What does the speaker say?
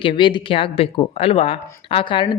ವೇದಿಕೆ ಆಗಬೇಕು ಅಲ್ವಾ? ಆ ಕಾರಣ.